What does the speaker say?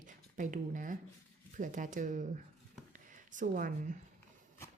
ไปดูนะ เผื่อจะเจอ ส่วน